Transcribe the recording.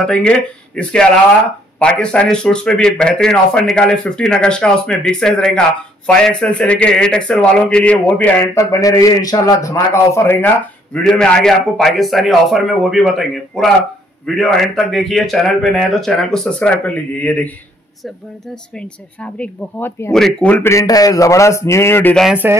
बताएंगे। इसके अलावा पाकिस्तानी सूट्स पे भी एक बेहतरीन ऑफर निकाले 15 अगस्त का, उसमें बिग साइज रहेगा 5XL से लेके 8XL वालों के लिए, वो भी एंड तक बने रहिए, इंशाल्लाह धमाका ऑफर रहेगा। वीडियो में आगे आपको पाकिस्तानी ऑफर में वो भी बताएंगे। पूरा वीडियो एंड तक देखिए, चैनल पे नए तो चैनल को सब्सक्राइब कर लीजिए। ये देखिए जबरदस्त प्रिंट्स है, फैब्रिक बहुत प्यारा, पूरी कूल प्रिंट है, जबरदस्त new new design है।